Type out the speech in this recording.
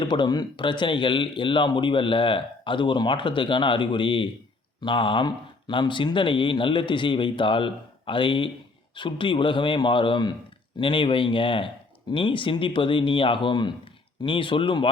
ஏற்படும் பிரச்சனைகள் எல்லாம் முடிவல்ல, அது ஒரு மாற்றத்துக்கான அறிகுறி. நாம் நம் சிந்தனையை நல்ல திசையை வைத்தால் அதை சுற்றி உலகமே மாறும். நினைவு வைங்க, நீ சிந்திப்பது நீ ஆகும். நீ சொல்லும்.